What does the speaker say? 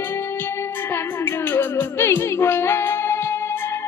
Thắm đượm tình quê.